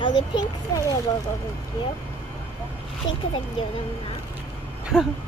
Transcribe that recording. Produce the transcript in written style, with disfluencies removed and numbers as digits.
여기 핑크색을 먹어볼게요. 핑크색 연어나.